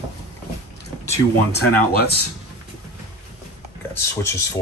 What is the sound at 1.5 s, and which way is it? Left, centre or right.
Speech, left.